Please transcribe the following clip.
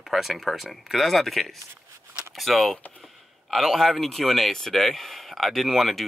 Depressing person, because that's not the case. So I don't have any Q&As today. I didn't want to do